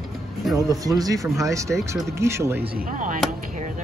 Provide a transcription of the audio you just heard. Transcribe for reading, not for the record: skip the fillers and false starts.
You know, the floozy from High Stakes or the Geisha Lazy. Oh, I don't care.